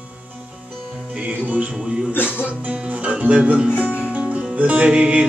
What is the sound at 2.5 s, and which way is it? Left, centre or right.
Speech, right.